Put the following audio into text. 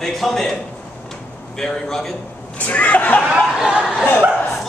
They come in very rugged.